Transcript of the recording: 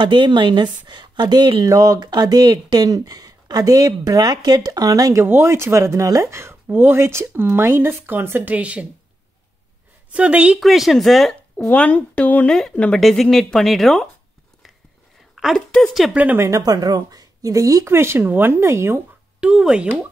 அதே மைனஸ், அதே லாக், அதே 10, அதே ப்ராக்கெட். ஆனால் இங்கே OH வர்றதுனால OH minus concentration. So இந்த ஈக்குவேஷன்ஸை 1 2ன்னு நம்ம டெசிக்னேட் பண்ணிடுறோம். அடுத்த ஸ்டெப்பில் நம்ம என்ன பண்ணுறோம், இந்த ஈக்குவேஷன் 1ஐயும் 2வையும்.